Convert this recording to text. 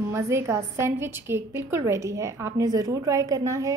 मज़े का sandwich cake बिल्कुल रेडी है। आपने ज़रूर ट्राई करना है।